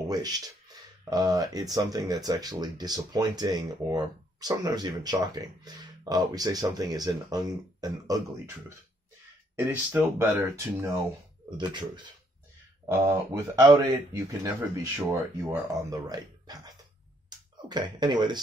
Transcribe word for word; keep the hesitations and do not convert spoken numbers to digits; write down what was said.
Wished. Uh, it's something that's actually disappointing or sometimes even shocking. Uh, we say something is an, un- an ugly truth. It is still better to know the truth. Uh, without it, you can never be sure you are on the right path. Okay, anyway, this